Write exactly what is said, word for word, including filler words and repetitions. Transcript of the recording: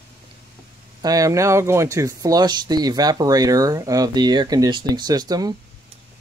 I am now going to flush the evaporator of the air conditioning system.